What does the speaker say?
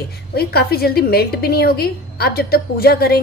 और ये काफ़ी जल्दी मेल्ट भी नहीं होगी। आप जब तक पूजा करेंगे।